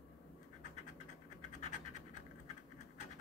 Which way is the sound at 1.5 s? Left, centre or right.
Left.